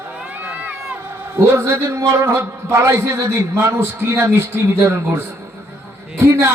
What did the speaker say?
ওর যেদিন মরণ পালাইছে, যেদিন মানুষ কি না মিষ্টি বিতরণ করছে, কি না।